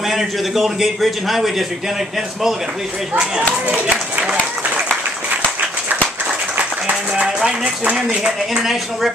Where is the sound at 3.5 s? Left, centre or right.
Right.